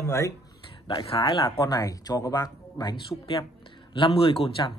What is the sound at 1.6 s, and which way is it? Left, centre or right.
Speech, left.